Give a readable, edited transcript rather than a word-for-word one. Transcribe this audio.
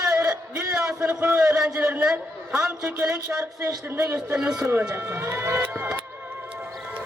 1A sınıfının öğrencilerinden Ham Çökelek şarkısı eşliğinde gösterime sunulacaklar.